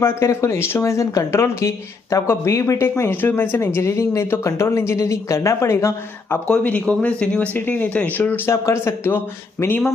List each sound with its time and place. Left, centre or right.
0.0 s speech: left
2.9 s speech: left
6.4 s speech: centre
8.5 s speech: left